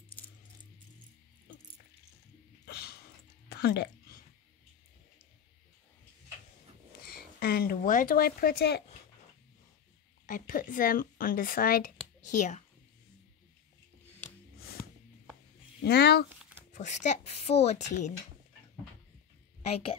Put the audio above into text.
Found it. And where do I put it? I put them on the side here. Now for step 14. I get